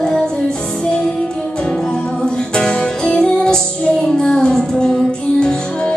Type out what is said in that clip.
Ever figure out, leaving a string of broken hearts.